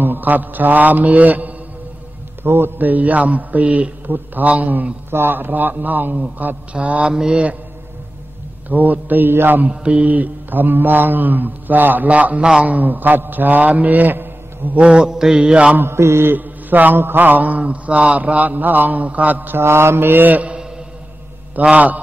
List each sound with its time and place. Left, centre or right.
0.0 s mantra: right
2.4 s mantra: right
5.1 s mantra: right
7.2 s mantra: centre
8.6 s mantra: right
9.7 s mantra: right
14.8 s mantra: centre
15.8 s mantra: right
16.3 s mantra: right
19.5 s mantra: right
21.6 s mantra: right